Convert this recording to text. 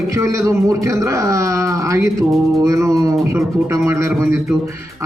Actually ಅದು ಮೂರ್ಛೆ ಅಂದ್ರೆ ಆಗಿತ್ತು, ಏನೋ ಸ್ವಲ್ಪ ಊಟ ಮಾಡ್ಲಾರ ಬಂದಿತ್ತು.